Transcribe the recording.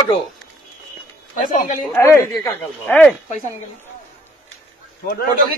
पैसा निकालिए। ए, पैसा निकालिए। फोटो।